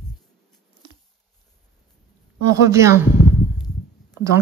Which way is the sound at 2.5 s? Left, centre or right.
Centre.